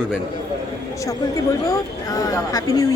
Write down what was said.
বলবেন? সকলকে বলবো হ্যাপি নিউ।